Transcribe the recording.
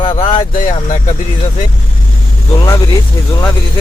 রাত যাই হান্না একটা ব্রিজ আছে, দোলনা ব্রিজ, সেই দোলনা ব্রিজের।